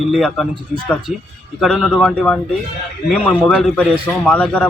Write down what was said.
ఢిల్లీ అక్కడ నుంచి తీసుకొచ్చి ఇక్కడ ఉన్నటువంటి మేము మొబైల్ రిపేర్ చేస్తాము. మా దగ్గర.